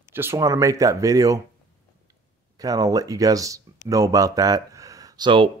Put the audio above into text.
Just want to make that video, kind of let you guys know about that. So